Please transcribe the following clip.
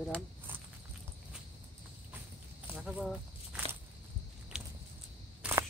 Merhaba.